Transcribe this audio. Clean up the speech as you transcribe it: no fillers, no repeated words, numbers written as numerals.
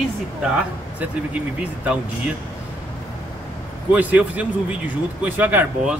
Visitar, certo? Ele veio aqui me visitar um dia. Conheceu, fizemos um vídeo junto, conheceu a Garbosa.